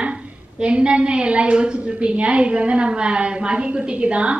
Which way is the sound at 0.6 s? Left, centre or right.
Right.